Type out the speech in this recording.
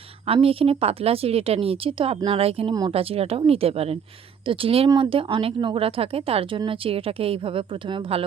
আমি এখানে পাতলা চিড়েটা নিয়েছি, তো আপনারা এখানে মোটা চিড়াটাও নিতে পারেন। তো চিড়ের মধ্যে অনেক নোংরা থাকে, তার জন্য চিড়েটাকে এইভাবে প্রথমে ভালো